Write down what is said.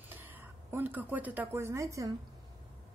Он какой-то такой, знаете,